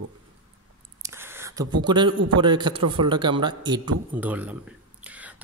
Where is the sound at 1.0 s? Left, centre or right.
Centre.